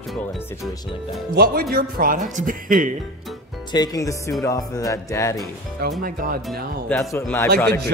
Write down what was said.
In a situation like that. What would your product be? Taking the suit off of that daddy. Oh my God, no. That's what my product would